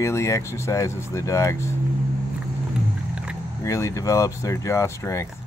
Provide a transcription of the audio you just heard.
Really exercises the dogs. Really develops their jaw strength.